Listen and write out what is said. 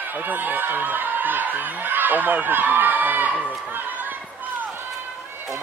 I don't know Omar. He a senior? Omar's a junior. Oh, is he? Okay.